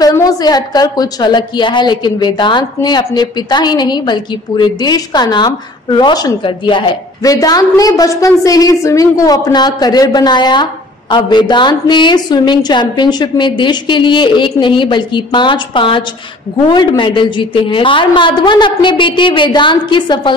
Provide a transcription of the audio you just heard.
फिल्मों से हटकर कुछ अलग किया है, लेकिन वेदांत ने अपने पिता ही नहीं बल्कि पूरे देश का नाम रोशन कर दिया है। वेदांत ने बचपन से ही स्विमिंग को अपना करियर बनाया। अब वेदांत ने स्विमिंग चैंपियनशिप में देश के लिए एक नहीं बल्कि 5-5 गोल्ड मेडल जीते हैं। Are Madhavan अपने बेटे वेदांत की सफलता।